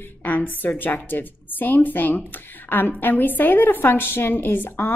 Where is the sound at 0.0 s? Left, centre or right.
Left.